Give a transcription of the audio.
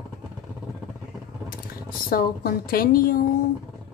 So continue.